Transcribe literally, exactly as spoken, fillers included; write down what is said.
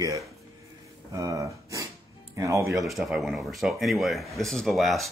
Get. Uh, and all the other stuff I went over. So anyway, this is the last.